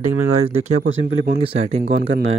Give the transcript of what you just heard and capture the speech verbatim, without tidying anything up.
में गाइस देखिए आपको सिंपली फ़ोन की सेटिंग ऑन करना है।